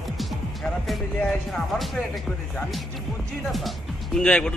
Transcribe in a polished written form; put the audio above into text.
এরা ফ্যামিলি এসে আমার উপরে অ্যাটাক করেছে, আমি কিছু বুঝছি না স্যার। কোন জায়গায় ঘটনা?